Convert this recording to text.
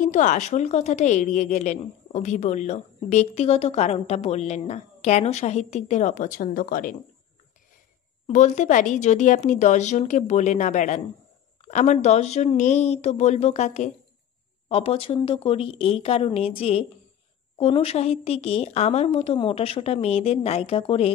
কিন্তু আসল কথাটা এড়িয়ে গেলেন। অভি বলল, ব্যক্তিগত কারণটা বললেন না, কেন সাহিত্যিকদের অপছন্দ করেন? বলতে পারি যদি আপনি 10 জনকে বলে না বেড়ান। আমার 10 জন নেই তো বলবো কাকে? অপছন্দ করি এই কারণে যে কোনো সাহিত্যিকই আমার মতো মোটাসোটা মেয়েদের নায়িকা করে।